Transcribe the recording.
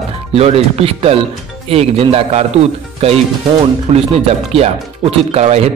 Loaded pistol, एक जिंदा कारतूस, कई फोन पुलिस ने जब्त किया। उचित कार्रवाई।